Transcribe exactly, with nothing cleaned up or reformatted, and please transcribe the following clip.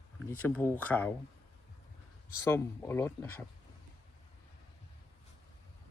อันนี้ชมพูขาว ส้มโอรสนะครับ